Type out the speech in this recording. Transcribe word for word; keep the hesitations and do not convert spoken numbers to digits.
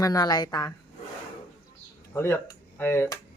มันอะไรตา เขาเรียกไอ้